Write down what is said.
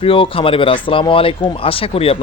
প্রিয় খামারিদের আসসালামু আলাইকুম। আশা করি আপনারা